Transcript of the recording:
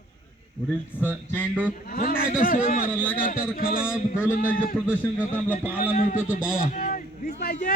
पुढील चेंडू पुन्हा एकदा सोय मारा. लगातार खराब गोलंदाजीचे प्रदर्शन करताना आपला पाहायला मिळतो तो बावा.